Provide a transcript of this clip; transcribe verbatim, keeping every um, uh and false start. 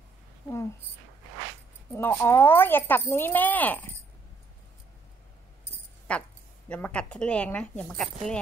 อืม นอ๋ออย่ากัดนุ้ยแม่ กัดอย่ามากัดฉันแรงนะอย่ามากัดฉันแรง